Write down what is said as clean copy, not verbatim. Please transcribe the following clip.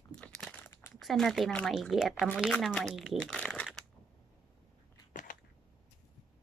Buksan natin ng maigi at amuyin ng maigi.